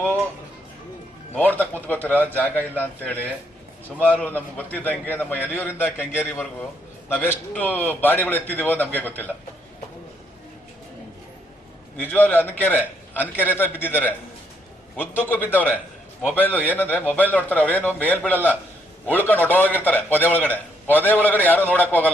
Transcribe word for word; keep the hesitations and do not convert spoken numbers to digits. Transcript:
ನೋಡ್ತಾ ಕೂತ್ಕೋತೀರ, ಜಾಗ ಇಲ್ಲ ಅಂತೇಳಿ. ಸುಮಾರು ನಮ್ಗೆ ಗೊತ್ತಿದ್ದಂಗೆ ನಮ್ಮ ಯಲಿಯೂರಿಂದ ಕೆಂಗೇರಿವರೆಗೂ ನಾವೆಷ್ಟು ಬಾಡಿಗಳು ಎತ್ತಿದೀವೋ ನಮ್ಗೆ ಗೊತ್ತಿಲ್ಲ. ನಿಜವಾಗ್ಲೂ ಅನ್ಕೆರೆ ಅನ್ಕೆರೆ ಹತ್ರ ಬಿದ್ದಿದ್ದಾರೆ, ಉದ್ದಕ್ಕೂ ಬಿದ್ದವ್ರೆ. ಮೊಬೈಲ್ ಏನಂದ್ರೆ ಮೊಬೈಲ್ ನೋಡ್ತಾರೆ, ಅವ್ರೇನು ಮೇಲ್ ಬೀಳಲ್ಲ, ಉಳ್ಕೊಂಡು ಹೊಟ್ಟೋಗಿರ್ತಾರೆ ಪೊದೆ ಒಳಗಡೆ. ಪೊದೆ ಒಳಗಡೆ ಯಾರು ನೋಡಕ್ ಹೋಗಲ್ಲ.